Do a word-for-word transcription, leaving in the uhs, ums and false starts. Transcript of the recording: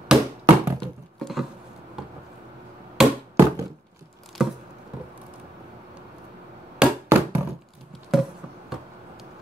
(no speech)